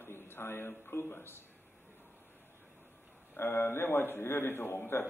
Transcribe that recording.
The entire progress. 另外举一个例子，我们在。